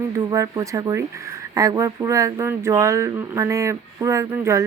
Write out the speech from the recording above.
দুবার পোছা করি। একবার পুরো একদম জল, মানে পুরো একদম জল।